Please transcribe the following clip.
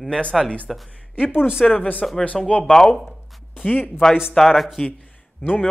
nessa lista. E por ser a versão global, que vai estar aqui no meu